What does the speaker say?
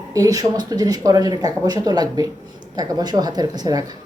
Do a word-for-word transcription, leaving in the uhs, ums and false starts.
এই সমস্ত জিনিস করার জন্য টাকা পয়সা তো লাগবে, টাকা পয়সাও হাতের কাছে রাখা।